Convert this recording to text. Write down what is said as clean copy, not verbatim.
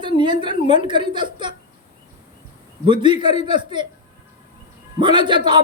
नियंत्रण मन करीत असतं, बुद्धी करीत असते. मनाच्या.